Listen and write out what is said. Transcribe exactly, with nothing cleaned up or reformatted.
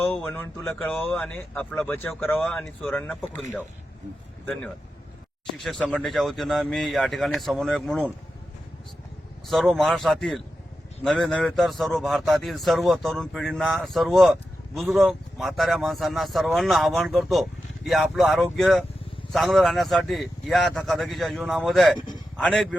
One one टूला कळवावं आणि आपला बचाव करावा आणि चोरांना पकडून द्यावं. धन्यवाद. शिक्षक संघटनेच्या वतीनं मी या ठिकाणी समन्वयक म्हणून सर्व महाराष्ट्रातील, नव्हे नव्हे तर सर्व भारतातील सर्व तरुण पिढींना, सर्व बुजुर्ग म्हाताऱ्या माणसांना, सर्वांना आवाहन करतो की आपलं आरोग्य चांगलं राहण्यासाठी या धकाधकीच्या जीवनामध्ये अनेक.